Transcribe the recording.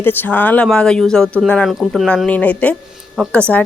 అయితే చాలా బాగా యూజ్ అవుతుందని అనుకుంటున్నాను నేనైతే. ఒక్కసారి.